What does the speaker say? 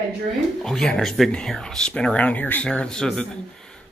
Bedroom. Oh yeah, there's big here. I'll spin around here, Sarah, so that.